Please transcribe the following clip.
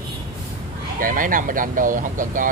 Chạy mấy năm mà rành đồ không cần coi.